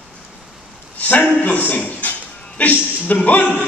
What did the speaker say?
Sentencing, נישט דעם ווערדיקט.